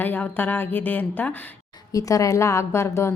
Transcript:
ಯಾವ ಥರ ಆಗಿದೆ ಅಂತ. ಈ ಥರ ಎಲ್ಲ ಆಗಬಾರ್ದು.